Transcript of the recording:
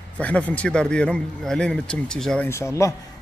فاحنا في انتظار ديالهم علينا ما تتم التجارة ان شاء الله.